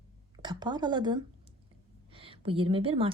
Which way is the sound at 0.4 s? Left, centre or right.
Centre.